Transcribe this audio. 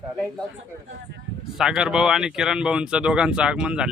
सागर भाऊ आणि किरण भाऊंचं दोघांचं आगमन झालं.